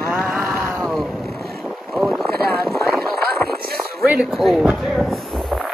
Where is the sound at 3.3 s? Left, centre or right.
Right.